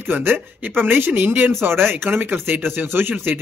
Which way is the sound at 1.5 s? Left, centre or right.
Right.